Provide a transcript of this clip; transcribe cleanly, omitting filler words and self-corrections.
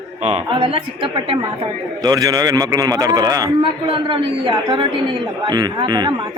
ಅವೆಲ್ಲ ಸಿಕ್ಕಾಪಟ್ಟೆ ಮಾತಾಡ್ತಾರೆ. ದೌರ್ಜನ್ಯವಾಗಿ ಹೆಣ್ಮಕ್ಳ ಮೇಲೆ ಮಾತಾಡ್ತಾರಾ? ಹೆಣ್ಮಕ್ಳು ಅಂದ್ರೆ ಅವನಿಗೆ ಅಥಾರಿಟಿನೇ ಇಲ್ಲ, ಆ ಥರ.